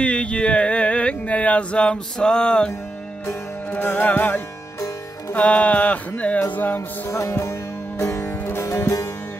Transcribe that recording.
Ne yazam sana, ah ne yazam sana.